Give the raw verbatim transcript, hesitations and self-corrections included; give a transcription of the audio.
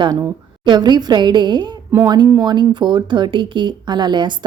Every Friday morning morning four థర్టీకి అలా లేస్తాను.